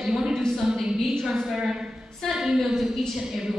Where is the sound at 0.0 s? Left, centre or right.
Centre.